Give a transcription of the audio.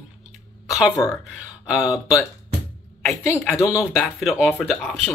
cover. But I don't know if Batfitter offered the option.